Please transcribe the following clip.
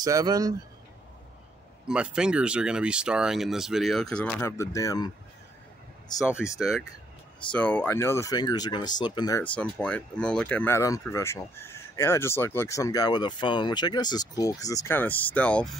7. My fingers are going to be starring in this video because I don't have the damn selfie stick. So I know the fingers are going to slip in there at some point. I'm going to look at mad unprofessional. And I just look like some guy with a phone, which I guess is cool because it's kind of stealth.